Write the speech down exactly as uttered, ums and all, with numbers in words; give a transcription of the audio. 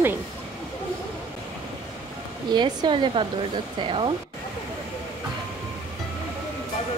Também. E esse é o elevador do hotel.